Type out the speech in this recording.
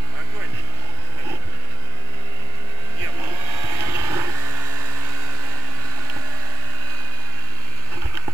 Огонь! Нет.